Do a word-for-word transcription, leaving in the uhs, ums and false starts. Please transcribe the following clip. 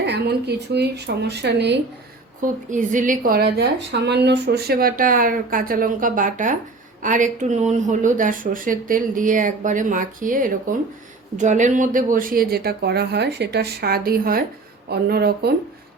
এমন কিছুই সমস্যা নেই, খুব ইজিলি করা যায়। সামান্য সর্ষে বাটা আর কাঁচা লঙ্কা বাটা আর একটু নুন, হলুদ আর সর্ষের তেল দিয়ে একবারে মাখিয়ে এরকম জলের মধ্যে বসিয়ে যেটা করা হয় সেটা স্বাদই হয় অন্যরকম।